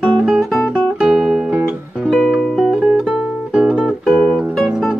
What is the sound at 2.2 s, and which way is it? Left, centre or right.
Music, centre.